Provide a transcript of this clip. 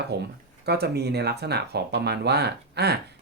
ผมก็จะมีในลักษณะของประมาณว่า